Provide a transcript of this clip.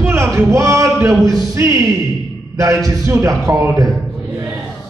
People of the world, they will see that it is you that called them.